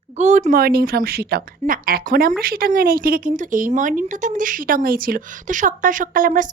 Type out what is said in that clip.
Good morning from Sittong. না, এখন আমরা সিটংয়ে নেই ঠিকই, কিন্তু এই মর্নিংটা তো আমাদের সিটংয়েই ছিল। তো সকাল সকাল আমরা